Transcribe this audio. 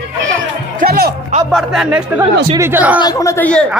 चलो अब बढ़ते हैं नेक्स्ट सीढ़ी। चलो लाइक होना चाहिए।